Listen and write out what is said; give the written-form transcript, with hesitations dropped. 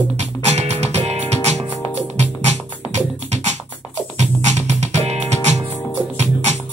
(no speech)